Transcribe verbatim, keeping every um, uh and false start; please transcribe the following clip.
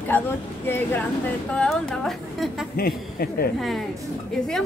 Pescado grande, toda onda va. Y siempre.